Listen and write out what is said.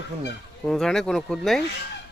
কোনো ধরনের কোনো খুঁত নেই।